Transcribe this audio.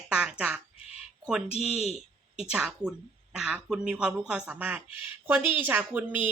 ต่างจาก คนที่อิจฉาคุณนะคะ คุณมีความรู้ความสามารถ คนที่อิจฉาคุณมี